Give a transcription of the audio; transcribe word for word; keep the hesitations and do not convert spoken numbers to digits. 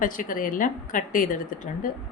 പച്ചക്കറിയെല്ലാം cut ചെയ്തെടുത്തിട്ടുണ്ട്.